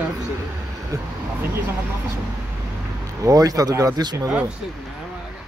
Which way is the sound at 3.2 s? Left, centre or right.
Right.